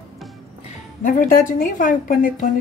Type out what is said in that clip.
Na verdade, nem vai o panetone.